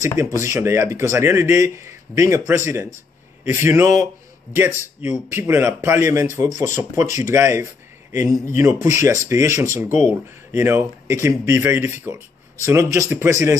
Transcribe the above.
tek dɛn pozishɔn dɛn ya, because at the end of the day, being a president, if yu nɔ gɛt yu pipul dɛn na palimɛnt fɔ sɔpɔt yu drayv ɛn, yu no, push your aspirations and goal, you know, it can be very difficult. So not just the presidency.